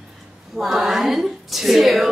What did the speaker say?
1, 2,